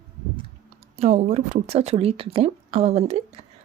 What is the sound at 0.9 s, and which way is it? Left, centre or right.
A woman's voice, right.